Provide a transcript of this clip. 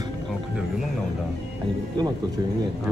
근데 여기 음악 나온다. 아니, 음악도 조용히 해.